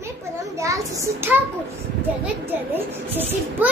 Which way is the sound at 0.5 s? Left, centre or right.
Centre.